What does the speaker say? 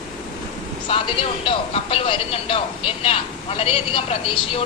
സാധ്യതയുണ്ടോ, കപ്പൽ വരുന്നുണ്ടോ എന്ന് വളരെയധികം പ്രതീക്ഷയോട്.